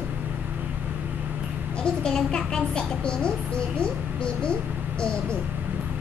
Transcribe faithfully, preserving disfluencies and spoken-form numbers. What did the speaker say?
Jadi kita lengkapkan set tepi ini C B, B B, A B.